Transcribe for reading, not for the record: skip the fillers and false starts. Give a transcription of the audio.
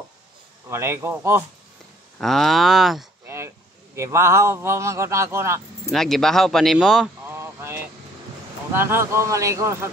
Maligo ko. Ah, Eh, gibahaw pa man ko na ako na. Nagibahaw pa nimo? Okay. Kung ano ko maligo sa.